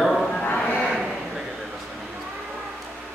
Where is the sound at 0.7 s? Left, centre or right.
Centre.